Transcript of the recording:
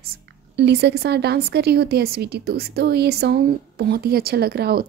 लीसा के साथ डांस कर रही होती है स्वीटी, तो उसे तो ये सॉन्ग बहुत ही अच्छा लग रहा होता।